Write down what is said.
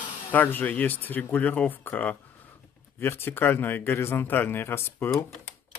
Также есть регулировка вертикальный и горизонтальный распыл.